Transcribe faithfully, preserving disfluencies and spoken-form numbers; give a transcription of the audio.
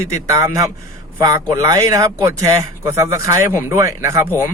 ที่ติดตามนะครับ ฝากกดไลค์นะครับ กดแชร์ กด subscribe ให้ผมด้วยนะครับผม